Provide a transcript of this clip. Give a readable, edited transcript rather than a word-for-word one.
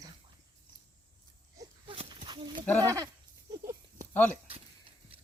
రా, రా. రావాలి.